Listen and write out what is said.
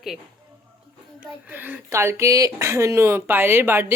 কালকে পায়েলের বার্থডে।